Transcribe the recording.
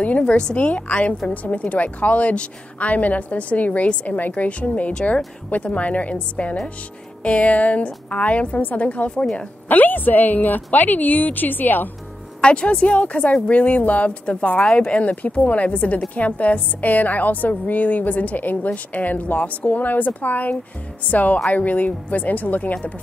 University. I am from Timothy Dwight College. I'm an ethnicity, race, and migration major with a minor in Spanish, and I am from Southern California. Amazing! Why did you choose Yale? I chose Yale because I really loved the vibe and the people when I visited the campus, and I also really was into English and law school when I was applying, so I really was into looking at the